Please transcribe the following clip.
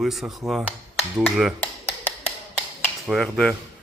Висохла, дуже тверде.